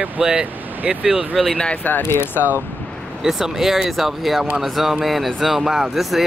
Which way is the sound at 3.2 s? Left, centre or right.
Centre.